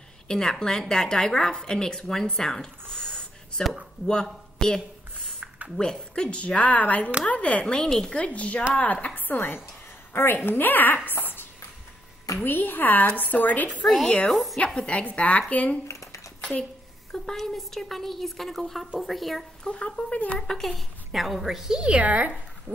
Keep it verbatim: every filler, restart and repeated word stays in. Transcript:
In that blend, that digraph, and makes one sound. So, w, I, with. Good job. I love it. Lainey, good job. Excellent. All right, next we have sorted for you. Yep, put the eggs back in. Say goodbye, Mister Bunny. He's gonna go hop over here. Go hop over there. Okay. Now over here,